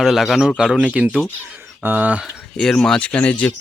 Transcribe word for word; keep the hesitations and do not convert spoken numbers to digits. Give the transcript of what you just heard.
লাগানোর কারণে কিন্তু এর মাঝখানে যে।